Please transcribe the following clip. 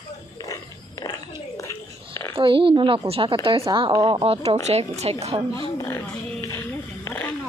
Tôi nó cũng sao cái tôi sao ở trâu xe cũng thấy không.